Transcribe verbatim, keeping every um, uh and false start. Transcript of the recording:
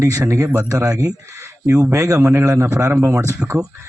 ಕಂಡೀಷನ್ಗೆ ಬದ್ಧರಾಗಿ ನೀವು ಬೇಗ ಮನೆಗಳನ್ನು ಪ್ರಾರಂಭ ಮಾಡಿಸ್ಬೇಕು.